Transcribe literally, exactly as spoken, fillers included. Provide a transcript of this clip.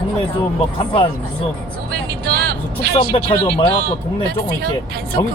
동네 좀 뭐 간판 무슨 오백 미터 앞 무슨 축산백화점 뭐 해갖고 동네 조금 이렇게 정.